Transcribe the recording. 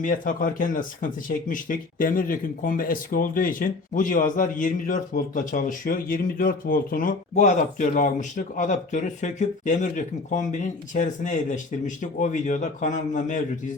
Takarken de sıkıntı çekmiştik. Demir döküm kombi eski olduğu için bu cihazlar 24 voltla çalışıyor. 24 voltunu bu adaptörle almıştık. Adaptörü söküp demir döküm kombinin içerisine yerleştirmiştik. O videoda kanalımda mevcut.